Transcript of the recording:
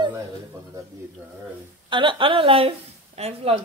I not live. I vlog.